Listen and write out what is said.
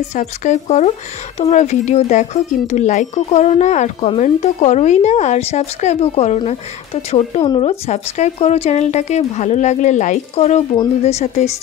Subscribe করো। তোমরা video দেখো কিন্তু লাইকও করো না, আর কমেন্ট তো করোই না, আর সাবস্ক্রাইবও করো না। তো ছোট্ট অনুরোধ, সাবস্ক্রাইব করো চ্যানেলটাকে, ভালো লাগলে লাইক করো, বন্ধুদের সাথে।